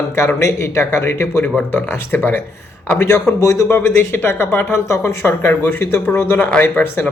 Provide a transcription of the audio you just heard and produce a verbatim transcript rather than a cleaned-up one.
কারণে এই টাকার রেটে পরিবর্তন আসতে পারে। আপনি যখন বৈধভাবে দেশে টাকা পাঠান, তখন সরকার ঘোষিত প্রণোদনা আড়াই পার্সেন্ট।